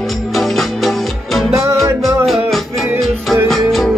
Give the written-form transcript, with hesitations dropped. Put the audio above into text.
Now I know how it feels for you.